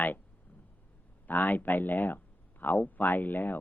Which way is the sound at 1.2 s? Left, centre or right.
Left.